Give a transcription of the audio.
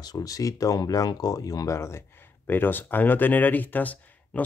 Azulcito, un blanco y un verde. Pero al no tener aristas, no